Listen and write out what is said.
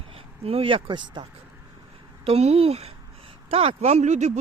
Ну, якось так. Тому так, вам люди будуть.